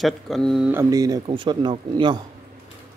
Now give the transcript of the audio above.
Chất con âm ly này công suất nó cũng nhỏ.